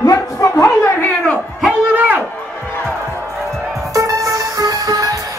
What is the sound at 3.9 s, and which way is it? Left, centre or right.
Music, right.